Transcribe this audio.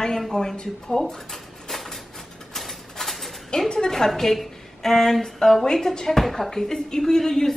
I am going to poke into the cupcake, and a way to check the cupcake is you can either use